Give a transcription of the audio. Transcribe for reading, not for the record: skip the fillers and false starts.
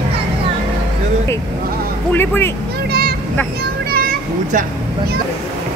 പുള്ളി പുലി. പൂച്ച.